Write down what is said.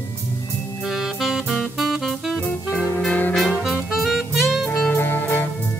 (no speech)